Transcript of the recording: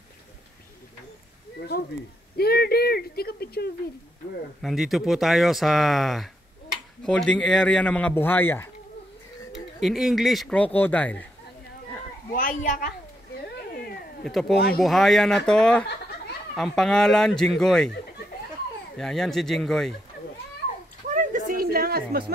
Where's the bee? There, there. Take a picture of it. Nandito po tayo sa holding area ng mga buhaya. In English, crocodile. Buhaya ka? Ito pong buhaya na to, ang pangalan Jinggoy. Yan, yan si Jinggoy. Parang the same lang as mas.